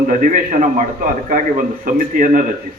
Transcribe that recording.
ಒಂದು ಅಧಿವೇಶನ ಮಾಡಿತು. ಅದಕ್ಕಾಗಿ ಒಂದು ಸಮಿತಿಯನ್ನು ರಚಿಸಿತು.